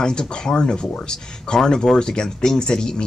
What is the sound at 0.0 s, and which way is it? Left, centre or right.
Speech, left.